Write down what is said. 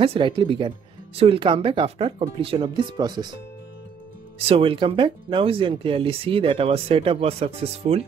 Has rightly begun. So we'll come back after completion of this process. So welcome back. Now you can clearly see that our setup was successful.